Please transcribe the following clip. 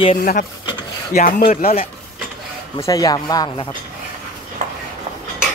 เย็นนะครับ ยามมืดแล้วแหละ ไม่ใช่ยามว่างนะครับ